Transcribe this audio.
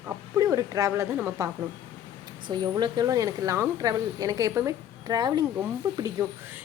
அப்படி ஒரு ட்ராவலை தான் நம்ம பார்க்கணும். ஸோ எவ்வளோக்கு எவ்வளோ எனக்கு லாங் ட்ராவல், எனக்கு எப்போவுமே ட்ராவலிங் ரொம்ப பிடிக்கும்.